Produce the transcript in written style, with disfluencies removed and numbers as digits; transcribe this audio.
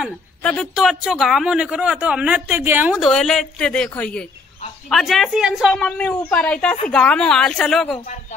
तब इतो अच्छो घामो निकरो तो हमने इतने गेहूं धोए ले, इतने देखो ये। और जैसी अंशु मम्मी ऊपर आई तैसी घामो हाल चलो गो।